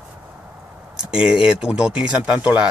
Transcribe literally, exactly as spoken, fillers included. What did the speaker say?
Eh, eh, no utilizan tanto la,